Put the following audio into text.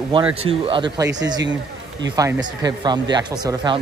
One or two other places you find Mr. Pibb from the actual soda fountain.